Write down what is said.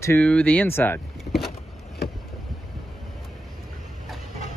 To the inside.